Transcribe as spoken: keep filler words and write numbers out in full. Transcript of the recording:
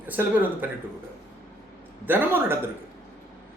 சில பேர் வந்து பண்ணிட்டு போயிடுவாங்க. தினமும் நடந்திருக்கு.